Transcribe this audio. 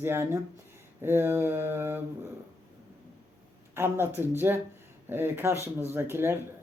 Yani anlatınca karşımızdakiler.